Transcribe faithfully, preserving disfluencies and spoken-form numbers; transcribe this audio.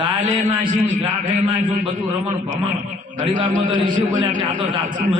દાલે નાખી, ગાંઠે નાખ્યું, બધું રમણ ભમણ. ઘણી વારમાં તો ઋષિ બોલ્યા કે આ તો જાતું.